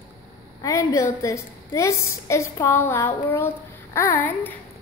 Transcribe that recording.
I didn't build this. This is Fallout World, and